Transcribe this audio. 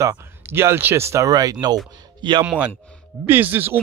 Gyalchester right now. Yeah, man. Business.